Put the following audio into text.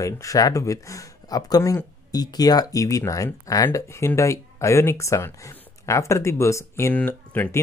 Shared with upcoming IKEA EV9 and Hyundai Ioniq 7. After the buzz in 20.